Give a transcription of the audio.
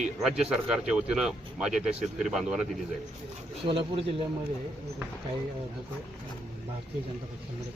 राज्य सरकारच्या वतीनं माझ्या त्या शेतकरी बांधवांना दिली जाईल. सोलापूर जिल्ह्यामध्ये काही लोक भारतीय जनता पक्षामध्ये.